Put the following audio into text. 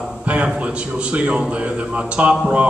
Pamphlets, you'll see on there that my top priority.